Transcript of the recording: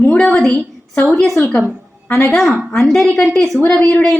మూడవది శౌర్య శుల్కము, అనగా అందరికంటే శూరవీరుడైన.